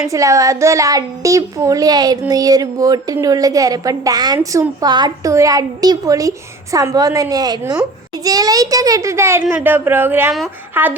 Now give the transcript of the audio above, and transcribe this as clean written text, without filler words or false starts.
മനസ്സിലാവും. അതുപോലെ അടിപൊളിയായിരുന്നു ഈ ഒരു ബോട്ടിന്റെ ഉള്ളിൽ കയറിയപ്പോൾ ഡാൻസും പാട്ടും ഒരു അടിപൊളി സംഭവം തന്നെയായിരുന്നു. വിജയ ലൈറ്റൊക്കെ ഇട്ടിട്ടായിരുന്നു കേട്ടോ പ്രോഗ്രാം.